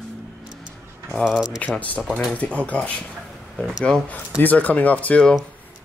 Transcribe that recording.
Let me try not to step on anything. Oh gosh, there we go. These are coming off too.